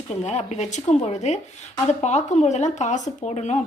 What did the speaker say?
அப்படி வச்சுக்கும் பொழுது அதை பார்க்கும்பொழுதெல்லாம் காசு போடணும்.